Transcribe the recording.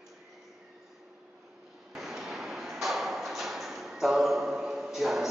当。